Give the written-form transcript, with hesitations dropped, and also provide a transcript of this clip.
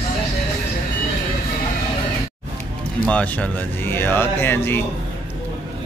माशाअल्लाह जी, ये आ गए हैं जी।